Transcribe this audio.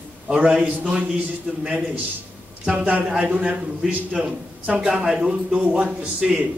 All right, it's not easy to manage. Sometimes I don't have to reach them. Sometimes I don't know what to say.